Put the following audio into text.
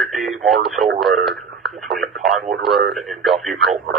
B Mars Hill Road between Pinewood Road and Guffey Milton.